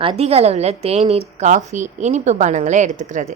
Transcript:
அதிக அளவில் தேநீர், காஃபி, இனிப்பு பானங்களை எடுத்துக்கிறது.